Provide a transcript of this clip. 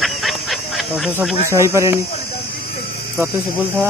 ତ ସେ ସବୁ କିଛି ହେଇପାରେନି। ପ୍ରତ୍ୟୁଷ ବୁଲୁଥା।